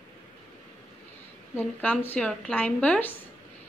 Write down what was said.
Then comes your climbers.